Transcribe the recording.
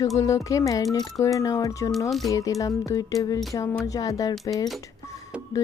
মাংসগুলোকে ম্যারিনেট করে নেওয়ার জন্য দিয়ে দিলাম 2 টেবিল চামচ আদার পেস্ট, 2